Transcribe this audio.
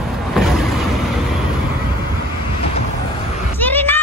Sirina!